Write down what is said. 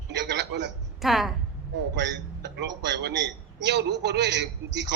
เดียวกันละว่าน่ะ ค่ะ โอ้ ไปลงไปวันนี้ เหี่ยวดูพอด้วยที่เขา